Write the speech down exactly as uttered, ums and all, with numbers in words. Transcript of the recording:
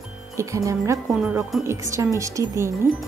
এখানে আমরা কোনো রকম এক্সট্রা মিষ্টি দিইনি।